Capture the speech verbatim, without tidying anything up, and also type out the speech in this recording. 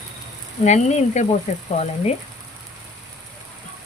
అన్నీ ఇంతే పోసేసుకోవాలండి.